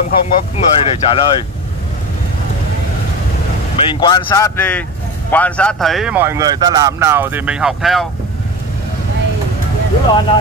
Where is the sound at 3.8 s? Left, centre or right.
Centre.